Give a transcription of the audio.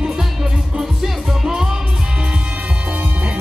Disfrutando de un concierto con.